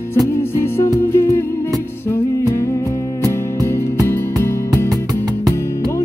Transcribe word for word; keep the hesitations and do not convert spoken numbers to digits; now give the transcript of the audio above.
盡是深淵的水。我。